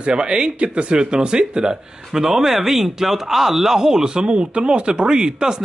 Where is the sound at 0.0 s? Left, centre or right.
Right.